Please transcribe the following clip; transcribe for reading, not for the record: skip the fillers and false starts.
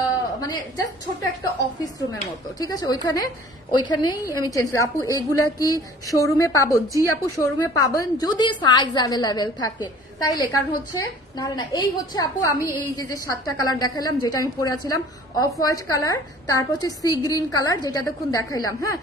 মানে জাস্ট ছোট একটা অফিস রুমের মতো, ঠিক আছে? ওইখানেই আমি চেঞ্জ। আপু, এগুলা কি শোরুমে পাবো? জি আপু, শোরুমে পাবেন যদি সাইজ অ্যাভেলেবেল থাকে তাইলে, কারণ হচ্ছে নাহলে না। এই হচ্ছে আপু, আমি এই যে যে সাতটা কালার দেখালাম, যেটা আমি পরে আছিলাম off white colour, তারপর হচ্ছে sea green colour, যেটা এতক্ষণ দেখাইলাম, হ্যাঁ।